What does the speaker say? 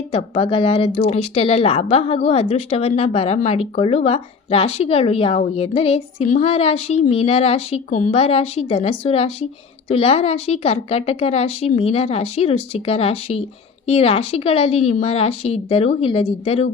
ತಪ್ಪಾಗಲಾರದು. ಇಷ್ಟೆಲ್ಲ ಲಾಭ ಹಾಗೂ ಅದೃಷ್ಟವನ್ನು ಬರಮಾಡಿಕೊಳ್ಳುವ ರಾಶಿಗಳು ಯಾವುವು ಎಂದರೆ ಸಿಂಹರಾಶಿ, ಮೀನರಾಶಿ, ಕುಂಭರಾಶಿ, ಧನಸ್ಸು ರಾಶಿ, ತುಲಾರಾಶಿ, ಕರ್ಕಾಟಕ ರಾಶಿ, ಮೀನರಾಶಿ, ವೃಶ್ಚಿಕ ರಾಶಿ. ಈ ರಾಶಿಗಳಲ್ಲಿ ನಿಮ್ಮ ರಾಶಿ ಇದ್ದರೂ ಇಲ್ಲದಿದ್ದರೂ.